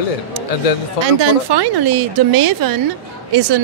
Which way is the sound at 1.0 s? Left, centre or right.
Right.